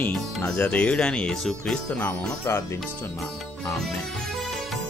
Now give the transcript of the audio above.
నజరేయుడైన యేసుక్రీస్తు నామమున ప్రార్థించుచున్నాను. ఆమేన్.